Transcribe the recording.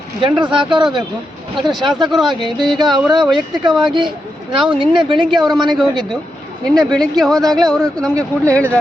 ಜನರ ಸಹಕಾರ ಬೇಕು. ಆದರೆ ಶಾಸಕರು ಹಾಗೆ. ಇದು ಈಗ ಅವರ ವೈಯಕ್ತಿಕವಾಗಿ ನಾವು ನಿನ್ನೆ ಬೆಳಿಗ್ಗೆ ಅವರ ಮನೆಗೆ ಹೋಗಿದ್ದು. ನಿನ್ನೆ ಬೆಳಿಗ್ಗೆ ಹೋದಾಗಲೇ ಅವರು ನಮಗೆ ಕೂಡಲೇ ಹೇಳಿದ್ದಾರೆ.